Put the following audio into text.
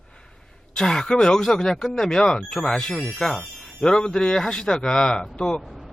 자, 그러면 여기서 그냥 끝내면 좀 아쉬우니까 여러분들이 하시다가 또